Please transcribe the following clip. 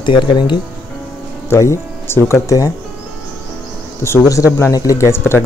तैयार करेंगे। तो आइए शुरू करते हैं। तो शुगर सिरप बनाने के लिए गैस पर रख